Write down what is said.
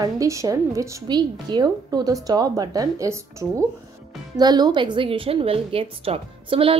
Condition which we give to the stop button is true, the loop execution will get stopped. Similarly,